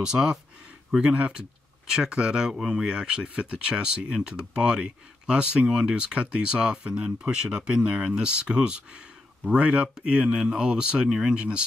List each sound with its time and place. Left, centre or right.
0.0 s speech: centre
2.9 s speech: centre